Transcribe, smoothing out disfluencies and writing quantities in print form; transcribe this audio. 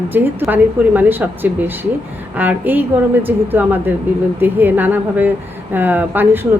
যেহেতু পানির পরিমাণই সবচেয়ে বেশি, আর এই গরমে যেহেতু আমাদের দেহে নানাভাবে পানি শূন্যতা।